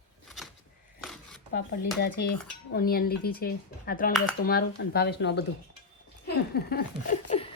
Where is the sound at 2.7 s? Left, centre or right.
Left.